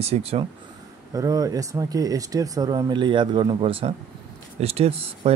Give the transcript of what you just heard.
सिक्छौँ र यसमा केही स्टेप्सहरू हामीले याद गर्नुपर्छ। स्टेप्स।